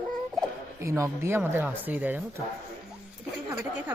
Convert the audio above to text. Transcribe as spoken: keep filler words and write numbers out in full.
এই নখ দিয়ে আমাদের হাসতেই দেয়, জানো তো। এটা কে খাবে? এটা কে খাবে?